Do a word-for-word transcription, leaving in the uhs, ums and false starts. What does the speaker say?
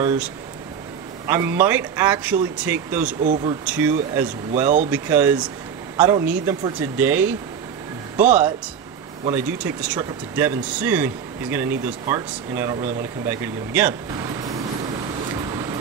I might actually take those over too as well because I don't need them for today, but when I do take this truck up to Devin soon, he's gonna need those parts, and I don't really wanna come back here to get them again.